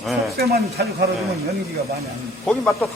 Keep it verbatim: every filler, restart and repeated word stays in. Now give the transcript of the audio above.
속쇠만 자주 갈아주면 연기가 많이 안 나. 고기 맛도.